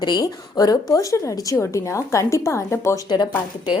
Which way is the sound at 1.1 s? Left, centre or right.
Left.